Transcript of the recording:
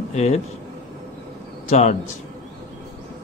এর চার্জ।